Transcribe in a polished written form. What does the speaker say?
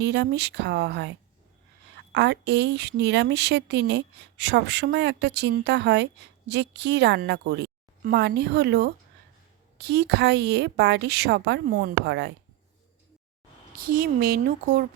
নিরামিষ খাওয়া হয়। আর এই নিরামিষের দিনে সবসময় একটা চিন্তা হয় যে কী রান্না করি, মানে হলো কী খাইয়ে বাড়ির সবার মন ভরায়, কী মেনু করব।